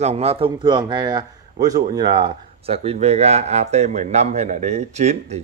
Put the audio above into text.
Dòng loa thông thường hay ví dụ như là Cerwin Vega AT15 hay là DX9 thì.